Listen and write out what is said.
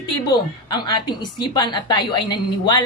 Positibo ang ating isipan at tayo ay naniniwala.